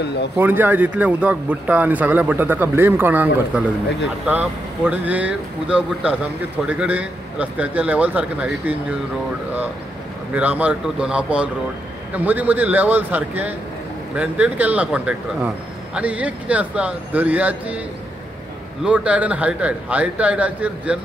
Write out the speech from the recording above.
पणजे आयज इतलें उदक बुडटा आनी सगळें बुडटा, ताका ब्लेम कोणाक करतले तुमी? आतां पणजे उदक बुडटा सामकें थोडे कडेन रस्त्याचें लेवल सारकें ना. 18 June road, Miramar to Dona Paula road, मदीं मदीं लेवल सारकें मेनटेन केलें ना कॉन्ट्रॅक्टरान. आनी एक कितें आसता, दर्याची लो टायड आनी हाय टायड, हाय टायडाचेर जेन्ना.